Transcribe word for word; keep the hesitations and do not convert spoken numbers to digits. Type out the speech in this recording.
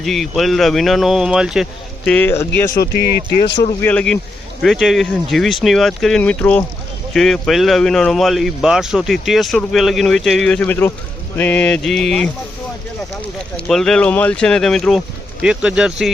જે પલરા વિનાનો માલ છે તે અગિયારસોથી તેરસો રૂપિયા લગીન વેચાઈ રહ્યો છે. જીવીસની વાત કરીએ ને મિત્રો, જે પલરા વિનાનો માલ એ બારસોથી તેરસો રૂપિયા લગીન વેચાઈ રહ્યો છે મિત્રો. ને જે પલરેલો માલ છે ને તે મિત્રો એક હજારથી.